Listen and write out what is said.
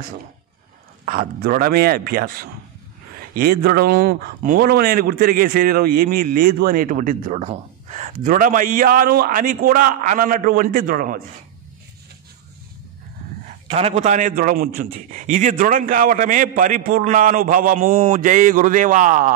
ఆ దృఢమే అభ్యాసం. ఏ దృఢం? మూలం నేను గుర్తిరిగే శరీరం ఏమీ లేదు అనేటువంటి దృఢం. దృఢమయ్యాను అని కూడా అననటువంటి దృఢం అది. తనకు తానే దృఢం ఉంచుంది. ఇది దృఢం కావటమే పరిపూర్ణానుభవము. జై గురుదేవా.